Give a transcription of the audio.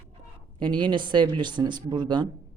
Yani yine sayabilirsiniz buradan.